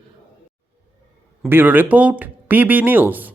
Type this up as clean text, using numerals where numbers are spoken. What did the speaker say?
Bureau report, PB news.